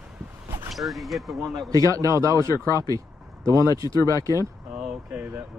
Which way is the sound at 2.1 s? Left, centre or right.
Right.